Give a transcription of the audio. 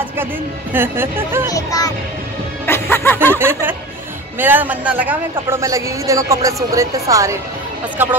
आज का दिन? मेरा मन ना लगा, मैं कपड़ों में लगी हुई। देखो कपड़े सूख रहे थे सारे, बस कपड़ों।